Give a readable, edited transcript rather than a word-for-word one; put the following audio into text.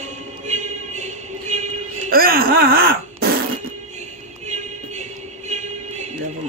Never